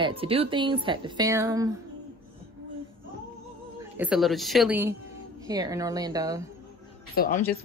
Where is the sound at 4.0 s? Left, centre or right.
Centre.